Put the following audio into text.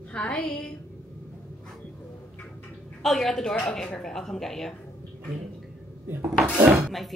Hi. Oh, you're at the door? Okay, perfect. I'll come get you. Yeah. My feet.